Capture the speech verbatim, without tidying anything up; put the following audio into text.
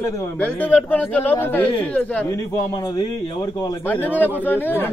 Belt పెట్టుకొని వచ్చే లోపు ఇంత ఇష్యూ చేశారు. యూనిఫామ్ అనేది ఎవరికి వాళ్ళకి బండి మీద కూర్చొని.